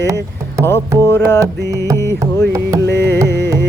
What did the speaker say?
অপরাধী হইলে।